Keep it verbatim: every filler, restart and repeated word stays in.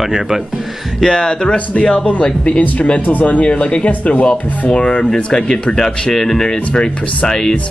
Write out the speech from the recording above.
On here, but yeah, the rest of the album, like the instrumentals on here, like I guess they're well performed. It's got good production and it's very precise.